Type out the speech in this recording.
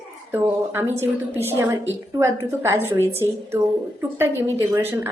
তো আমি যেহেতু পিসি, আমার একটু আধটু তো কাজ রয়েছেই, তো টুকটাক এমনি ডেকোরেশন।